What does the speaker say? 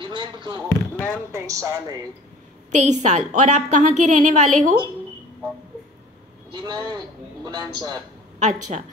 जी ma'am 23 साल है। 23 साल। और आप कहाँ के रहने वाले हो? जी मैं बुलंदशहर। अच्छा।